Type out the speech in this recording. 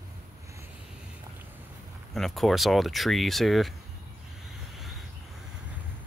And of course all the trees here.